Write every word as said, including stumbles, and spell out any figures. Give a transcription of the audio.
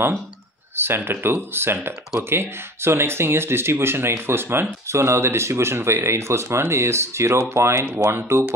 Center to center. Okay, so next thing is distribution reinforcement. So now the distribution reinforcement is zero point one two.